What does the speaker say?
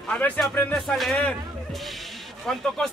A ver si aprendes a leer. ¿Cuánto cuesta?